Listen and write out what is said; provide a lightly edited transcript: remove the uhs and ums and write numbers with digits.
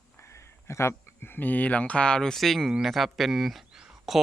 นะครับ มีหลังคาอลูซิ่งนะครับ เป็น